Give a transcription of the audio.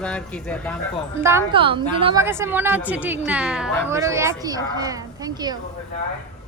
আর কি যে দাম কম। দাম কম, কিন্তু আমার কাছে মনে হচ্ছে ঠিক না, ওর একই। হ্যাঁ, thank you.